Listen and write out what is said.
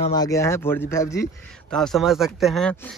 नाम आ गया है 4G 5G, तो आप समझ सकते हैं।